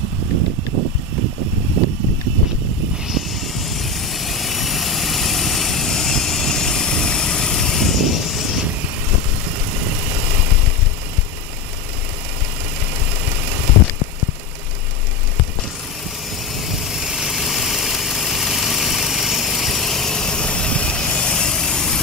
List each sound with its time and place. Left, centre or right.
3.1 s vehicle: centre
16.5 s vehicle: centre